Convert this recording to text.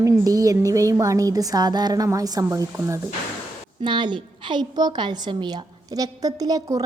D എന്നിവയുമാണ് ഇത് സാധാരണയായി സംഭവിക്കുന്നത്. 4. ഹൈപ്പോകാൽസെമിയ. രക്തത്തിലെ.